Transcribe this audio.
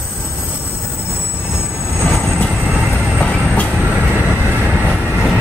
(no speech)